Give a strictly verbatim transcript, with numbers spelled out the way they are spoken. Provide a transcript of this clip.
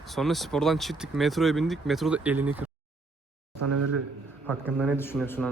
Sonra spordan çıktık, metroya bindik, metroda elini kırdı. Hastaneleri hakkında ne düşünüyorsun?